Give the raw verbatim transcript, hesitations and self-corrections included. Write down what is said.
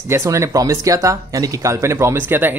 जैसे उन्होंने प्रॉमिस किया था, यानी कि कार्ल पेन ने प्रॉमिस किया था।